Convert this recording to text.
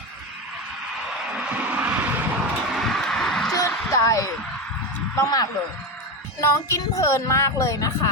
ชื่นใจ มากๆเลย น้องกินเพลินมากเลยนะคะ